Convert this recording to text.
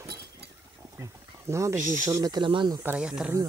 No, hombre, si solo mete la mano para allá hasta arriba.